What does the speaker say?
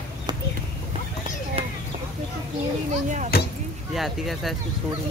तो सूंड ही नहीं है हाथी की। ये हाथी का ऐसा इसकी सूंड।